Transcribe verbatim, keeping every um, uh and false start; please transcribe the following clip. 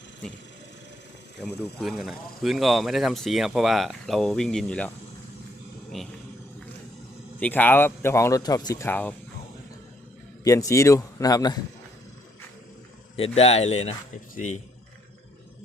นี่ เดี๋ยวมาดูพื้นกันหน่อย พื้นก็ไม่ได้ทำสีครับเพราะว่าเราวิ่งดินอยู่แล้ว นี่ สีขาวครับเจ้าของรถชอบสีขาวครับ เปลี่ยนสีดูนะครับนะ เห็นได้เลยนะ เอฟ ซี.